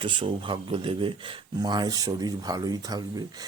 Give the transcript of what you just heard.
সৌভাগ্য দেবে। মায়ের শরীর ভালোই থাকবে।